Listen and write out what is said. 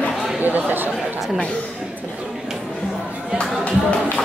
You're the official photographer. Tonight.